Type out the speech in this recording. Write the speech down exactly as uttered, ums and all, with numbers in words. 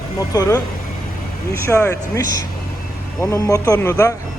Motoru inşa etmiş. Onun motorunu da.